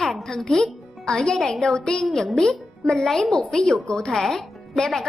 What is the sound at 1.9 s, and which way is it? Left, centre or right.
Music, left.